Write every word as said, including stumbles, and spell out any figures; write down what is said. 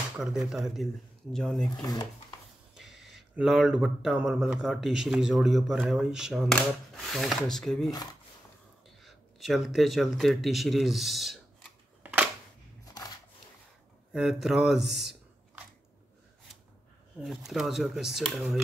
कर देता है दिल जाने क्यों। लाल दुपट्टा मलमल का T series audio पर है भाई, शानदार सॉन्ग्स इसके भी। चलते चलते टी सीरीज। ऐतराज़, ऐतराज़ का कैसेट है भाई।